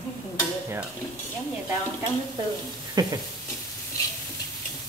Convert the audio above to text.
Yeah. Giống như tao ăn cháo nước tương.